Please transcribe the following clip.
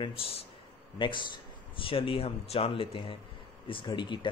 Friends, next चलिए हम जान लेते हैं इस घड़ी की।